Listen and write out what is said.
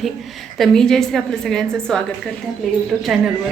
ठीक, तर मी जयश्री आपलं सगळ्यांचं स्वागत करते आपल्या यूट्यूब चॅनलवर.